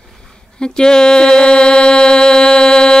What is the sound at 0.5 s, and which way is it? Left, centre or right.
Mantra, centre.